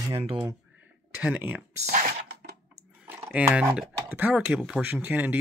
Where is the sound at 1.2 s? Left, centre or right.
Right.